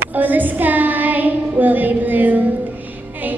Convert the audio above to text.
Oh, the sky will be blue. And